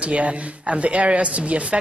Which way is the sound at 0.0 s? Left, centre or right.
Right.